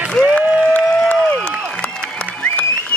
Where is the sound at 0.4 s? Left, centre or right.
Right.